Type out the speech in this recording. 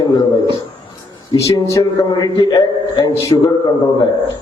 लढवायचं. Essential Commodity Act and Sugar Control Act.